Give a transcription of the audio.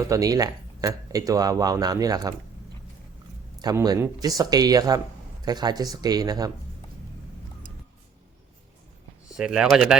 ตัวนี้แหละนะไอตัววาล์วน้ำนี่แหละครับ ทำเหมือนเจ็ตสกีอะครับคล้ายๆเจ็ตสกีนะครับ เสร็จแล้วก็จะได้